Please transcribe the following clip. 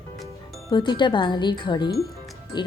প্রতিটা বাঙালির ঘরেই।